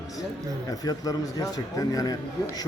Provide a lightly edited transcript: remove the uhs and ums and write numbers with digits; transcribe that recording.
Yani fiyatlarımız gerçekten yani şu